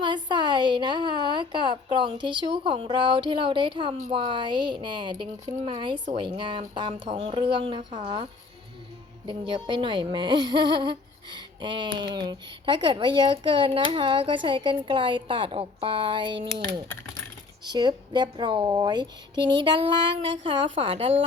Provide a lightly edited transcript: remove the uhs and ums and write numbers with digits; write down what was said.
มาใส่นะคะกับกล่องทิชชู่ของเราที่เราได้ทำไว้แน่ดึงขึ้นมาให้สวยงามตามท้องเรื่องนะคะ ดึงเยอะไปหน่อยไหม ถ้าเกิดว่าเยอะเกินนะคะ ก็ใช้กรรไกรตัดออกไปนี่ ชึบเรียบร้อย ทีนี้ด้านล่างนะคะ ฝาด้าน